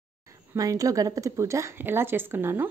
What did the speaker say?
మా ఇంట్లో గణపతి పూజ ఎలా చేసుకున్నానో.